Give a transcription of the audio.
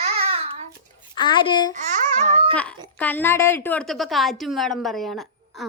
ആര് കണ്ണാട ഇട്ട് കൊടുത്തപ്പോ കാറ്റും വേണം പറയാണ്. ആ.